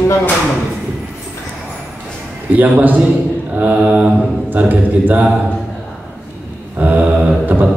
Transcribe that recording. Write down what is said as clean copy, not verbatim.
Yang pasti target kita dapat.